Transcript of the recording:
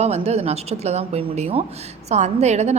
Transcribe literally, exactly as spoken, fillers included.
வந்து அது நஷ்டத்தில் தான் போய் முடியும். ஸோ அந்த இடத்த.